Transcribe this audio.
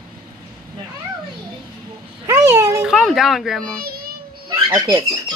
Hi, Ellie. Calm down, Grandma. I can't.